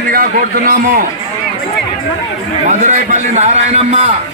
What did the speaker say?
కోరుతున్నాము. మధురైపల్లి నారాయణమ్మ.